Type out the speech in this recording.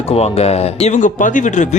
வாங்க. இவங்க பதிவிடுற.